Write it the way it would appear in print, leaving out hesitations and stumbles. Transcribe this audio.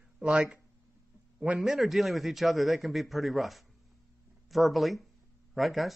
Like, when men are dealing with each other, they can be pretty rough. Verbally, right, guys?